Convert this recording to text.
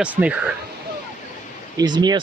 Из